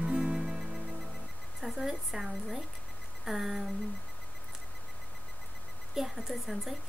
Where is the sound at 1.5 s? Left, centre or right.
Centre.